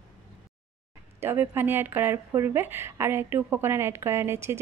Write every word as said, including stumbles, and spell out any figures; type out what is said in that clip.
তবে পানি অ্যাড করার পূর্বে আরও একটু উপকরণ অ্যাড করে নিচ্ছি।